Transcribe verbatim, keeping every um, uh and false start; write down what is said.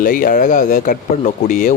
அழகாக கட் பண்ணக்கூடிய.